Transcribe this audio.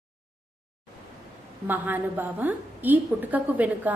మహానుభావ, ఈ పుట్టుకకు వెనుక